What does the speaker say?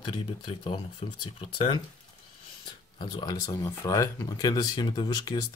Batterie beträgt auch noch 50%. Also alles einmal frei. Man kennt es hier mit der Wischgeste.